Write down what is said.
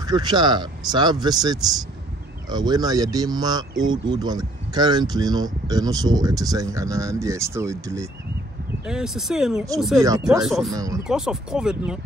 Hwehwɛ a saa visit wei na yɛde ma old old one currently no, ɛno so ɛte sɛn anaa deɛ still delay? Sesei no, sɛ because of COVID no.